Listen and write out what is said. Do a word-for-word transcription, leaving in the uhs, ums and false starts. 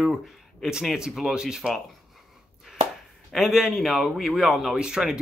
It's Nancy Pelosi's fault. And then, you know, we, we all know he's trying to do